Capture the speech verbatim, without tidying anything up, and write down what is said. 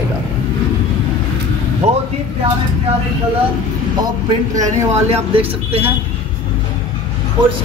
बहुत ही प्यारे प्यारे कलर और प्रिंट रहने वाले आप देख सकते हैं। और।